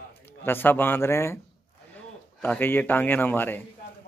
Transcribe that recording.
रस्सा बांध रहे हैं ताकि ये टांगे ना मारे।